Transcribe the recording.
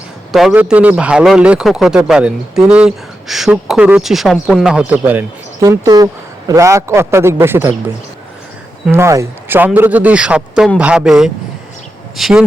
তবে তিনি ভালো লেখক হতে পারেন, তিনি সূক্ষ্ম রুচি সম্পন্ন হতে পারেন, কিন্তু রাগ অত্যাধিক বেশি থাকবে। 9, চন্দ্র যদি সপ্তম ভাবে সিংহ।